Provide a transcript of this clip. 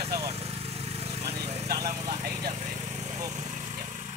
असा वाटतो. মানে টালামুলা হাইট আছে, খুব।